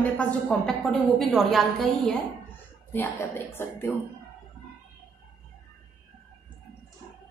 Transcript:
मेरे पास जो compact powder है वो भी लॉरियल का ही है, तो यहाँ पे आप देख सकते हो।